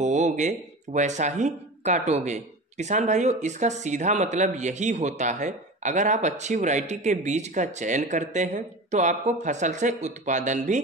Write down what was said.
बोओगे वैसा ही काटोगे। किसान भाइयों, इसका सीधा मतलब यही होता है, अगर आप अच्छी वैरायटी के बीज का चयन करते हैं तो आपको फसल से उत्पादन भी।